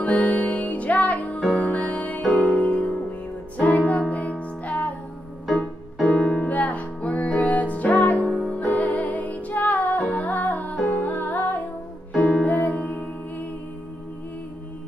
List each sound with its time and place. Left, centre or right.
0.0 s music: left
5.5 s music: centre
6.4 s music: left